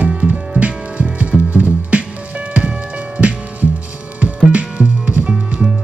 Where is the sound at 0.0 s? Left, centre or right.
Right.